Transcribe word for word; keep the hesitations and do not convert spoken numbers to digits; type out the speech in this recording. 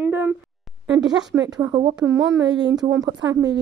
And is estimated to have a whopping one million to one point five million.